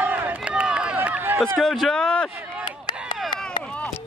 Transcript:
Let's go, Josh!